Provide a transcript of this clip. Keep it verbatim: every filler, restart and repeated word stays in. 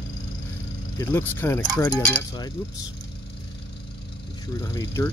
It looks kind of cruddy on that side. Oops. Make sure we don't have any dirt.